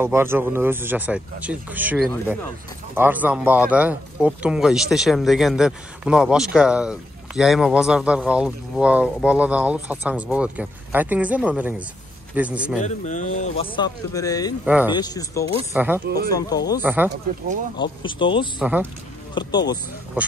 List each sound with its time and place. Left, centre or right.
0.0 s speech: centre
12.8 s speech: centre
14.6 s speech: centre
15.0 s speech: centre
15.7 s speech: centre
16.3 s speech: centre
16.8 s speech: centre
17.7 s speech: centre
18.6 s speech: centre
19.3 s speech: centre